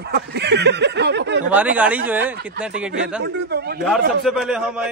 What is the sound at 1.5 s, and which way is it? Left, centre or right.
A man's voice, centre.